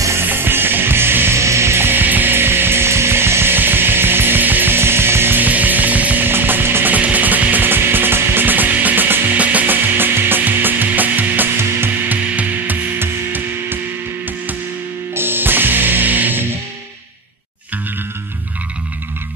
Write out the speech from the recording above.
(no speech)